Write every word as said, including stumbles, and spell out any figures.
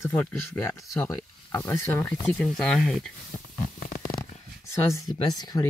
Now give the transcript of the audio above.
Sofort gesperrt, sorry. Aber es war mal Kritik in seiner Hate. Das war die beste Qualität.